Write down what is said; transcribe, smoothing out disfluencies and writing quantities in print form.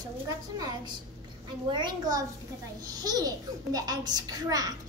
So we got some eggs. I'm wearing gloves because I hate it when the eggs crack.